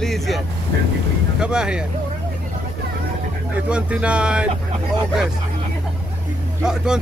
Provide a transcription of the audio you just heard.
ماليزيا كما هي 29 August.